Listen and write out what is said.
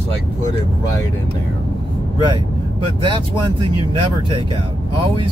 Like, put it right in there. Right. But that's one thing you never take out. Always.